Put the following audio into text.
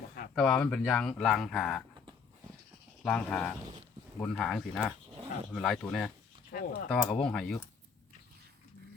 ครับ แต่ว่ามันเป็นยางลางหา ลางหา บนหาจังซี่นะ มันหลายตัวแน่ ค่ะพ่อ แต่ว่าก็วงให้อยู่